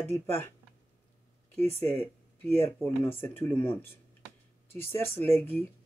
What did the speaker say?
Dis pas que c'est Pierre Paul, non, c'est tout le monde. Tu cherches les.